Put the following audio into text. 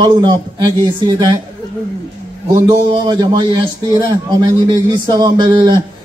Falunap egészére gondolva, vagy a mai estére, amennyi még vissza van belőle.